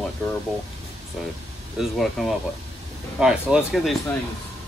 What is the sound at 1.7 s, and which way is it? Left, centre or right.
Speech, centre.